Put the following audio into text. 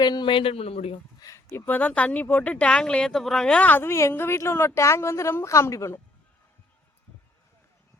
Maintain பண்ண முடியும்? இப்போ தான் தண்ணி போட்டு டேங்கில் ஏற்ற போகிறாங்க. அதுவும் எங்கள் வீட்டில் உள்ள டேங்க் வந்து ரொம்ப காமெடி பண்ணும்.